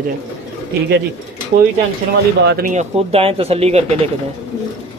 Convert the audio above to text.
ठीक है जी, कोई टेंशन वाली बात नहीं है, खुद आए, तसल्ली करके लेके जाएँ।